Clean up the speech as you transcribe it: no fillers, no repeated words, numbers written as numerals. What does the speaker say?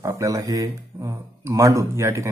आपल्याला हे मांडून या ठिकाणी.